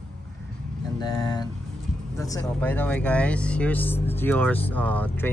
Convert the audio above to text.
And then that's it. So by the way guys, here's your tray.